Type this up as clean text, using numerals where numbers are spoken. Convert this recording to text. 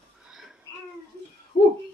Whew.